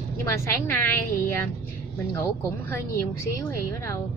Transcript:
Nhưng mà sáng nay thì mình ngủ cũng hơi nhiều một xíu thì bắt đầu.